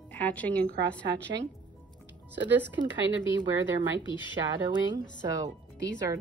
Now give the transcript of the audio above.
Hatching and crosshatching. So this can kind of be where there might be shadowing. So these are